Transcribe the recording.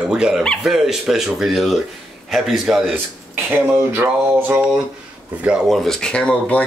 We got a very special video. Look, Happy's got his camo drawers on. We've got one of his camo blankets.